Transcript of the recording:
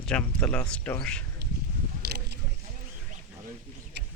Jamtala tower.